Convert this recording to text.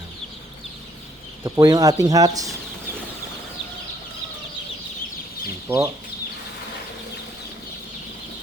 Ito po yung ating hatch. Yan po.